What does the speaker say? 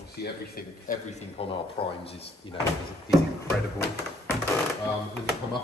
See, everything on our primes is, you know, is incredible. Let me come up.